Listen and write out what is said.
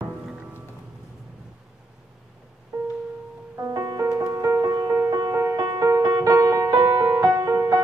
(no speech)